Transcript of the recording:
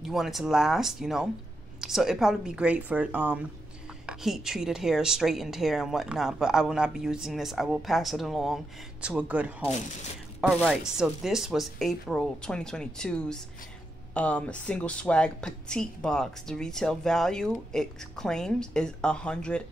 You want it to last, you know. So it'd probably be great for heat treated hair, straightened hair and whatnot, but I will not be using this. I will pass it along to a good home. All right, so this was April 2022's Singleswag Petite Box. The retail value it claims is $100.